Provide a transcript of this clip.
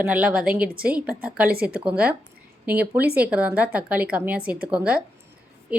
நல்லா வதங்கிடுச்சு. இப்போ தக்காளி சேர்த்துக்கோங்க. நீங்கள் புளி சேர்க்குறதா இருந்தால் தக்காளி கம்மியாக சேர்த்துக்கோங்க.